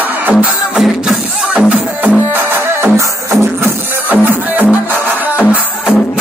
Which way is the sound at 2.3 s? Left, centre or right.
Right.